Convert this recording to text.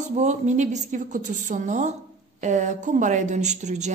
Bu mini bisküvi kutusunu kumbaraya dönüştüreceğim.